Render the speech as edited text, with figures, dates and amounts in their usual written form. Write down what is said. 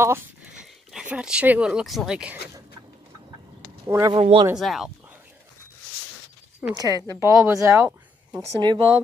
Off. I forgot to show you what it looks like whenever one is out. Okay, the bulb is out. It's the new bulb.